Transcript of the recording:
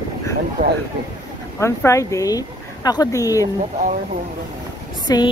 On Friday. On Friday? Ako din. That's our homeroom. Same.